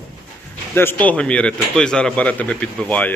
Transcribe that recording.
Де ж того мірити, той зараз бере тебе підбиває.